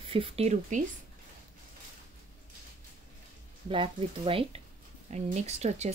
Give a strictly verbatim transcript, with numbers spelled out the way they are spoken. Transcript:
Fifty rupees, black with white. And next వచ్చేసి.